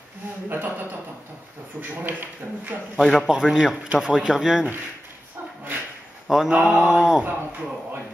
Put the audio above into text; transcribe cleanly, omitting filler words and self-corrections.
Attends, attends, attends, attends, attends, faut que je remette. Ah, il va pas revenir. Putain, faudrait qu'il revienne. Oh non. Ah, il part encore.